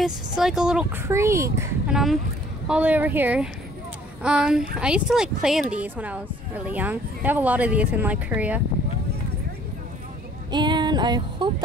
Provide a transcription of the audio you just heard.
It's like a little creek, and I'm all the way over here. I used to like play in these when I was really young. They have a lot of these in like Korea. And I hope